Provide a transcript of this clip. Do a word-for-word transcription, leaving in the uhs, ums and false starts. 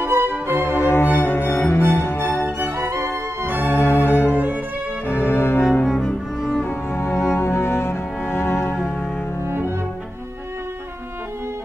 (no speech)